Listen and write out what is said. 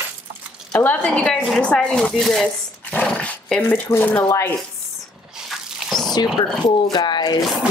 I love that you guys are deciding to do this in between the lights. Super cool, guys.